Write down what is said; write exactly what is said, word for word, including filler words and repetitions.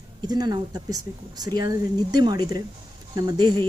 ಇದನ್ನು ನಾವು ತಪ್ಪಿಸಬೇಕು. ಸರಿಯಾದ ನಿದ್ದೆ ಮಾಡಿದರೆ ನಮ್ಮ ದೇಹ.